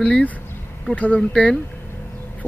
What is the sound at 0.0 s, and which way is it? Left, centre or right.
Speech, centre.